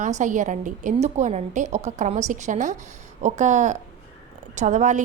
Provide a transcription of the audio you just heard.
అయ్యారండి. ఎందుకు అని అంటే ఒక క్రమశిక్షణ, ఒక చదవాలి.